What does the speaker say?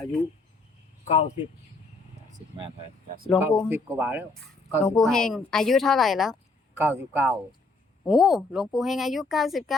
อายุ90 10แม่นเลย หลวงปู่ 90กว่าแล้ว หลวงปู่เฮงอายุเท่าไหร่แล้ว 99 โอ้หลวงปู่เฮงอายุ99